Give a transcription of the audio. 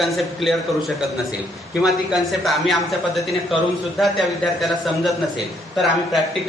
Concept clear करू शकत नसेल किंवा ती कन्सेप्ट आम्ही आमच्या पद्धतीने करून सुद्धा त्या विद्यार्थ्याला समजत नसेल, तर आम्ही प्रॅक्टिकल.